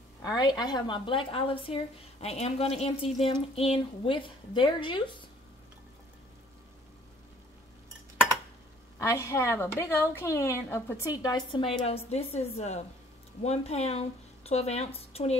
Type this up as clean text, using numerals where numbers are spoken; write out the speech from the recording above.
All right, I have my black olives here. I am going to empty them in with their juice. I have a big old can of petite diced tomatoes. This is a 1 pound, 12 ounce, 28